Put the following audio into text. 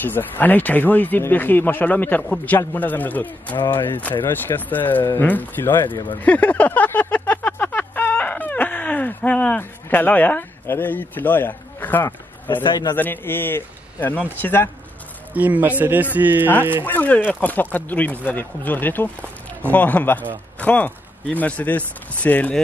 چیزه. علی تایرای زی بخی ماشاءالله میتر خوب جلب مونه از امروز. این تایرایش کسته طلایه دیگه برای. طلایه؟ آره، این طلایه. خب. دوستای نازنین، ای نام چیزه؟ این مرسدس. وای وای وای، قد روی می‌زدی. خوب زور داری تو. خب. خب. این مرسدس CLA.